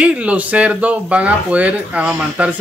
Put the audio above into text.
Y los cerdos van a poder amamantarse.